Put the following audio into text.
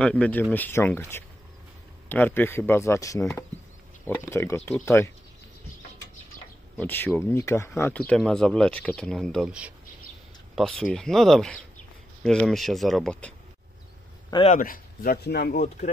No i będziemy ściągać. Najpierw chyba zacznę od tego tutaj. Od siłownika. A tutaj ma zawleczkę, to nam dobrze pasuje. No dobra, bierzemy się za robotę. No dobra, zaczynamy od